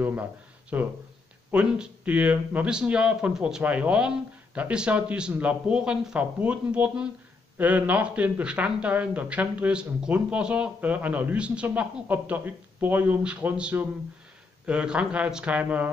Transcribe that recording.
So. Und wir wissen ja von vor 2 Jahren, da ist ja diesen Laboren verboten worden, nach den Bestandteilen der Chemtrails im Grundwasser Analysen zu machen, ob da Borium, Strontium, Krankheitskeime,